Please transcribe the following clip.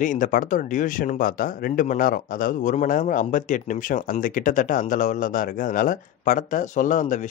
இந்த படத்தோட டியூரேஷனும் பார்த்தா 2 மணி நேரம், அதாவது 1 மணி நேரம் 58 நிமிஷம், அந்த கிட்டத்தட்ட அந்த லெவலில் தான் இருக்குது. அதனால் படத்தை சொல்ல வந்த